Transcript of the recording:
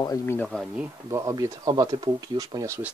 Eliminowani, bo oba te pułki już poniosły.